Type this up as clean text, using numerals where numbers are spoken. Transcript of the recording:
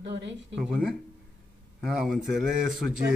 Dorește. Pe bune? Am înțeles, suge.